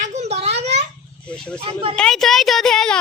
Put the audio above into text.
আগুন ধরাবে। এই তো, এই তো।